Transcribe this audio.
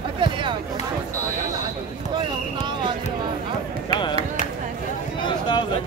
即係你啊，應該有包啊，你話啊？梗係啦。